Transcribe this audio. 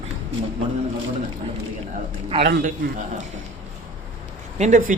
അവിടെ ഉണ്ട്. നിന്റെ.